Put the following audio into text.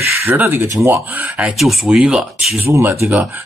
10的这个情况，哎，就属于一个体重的这个。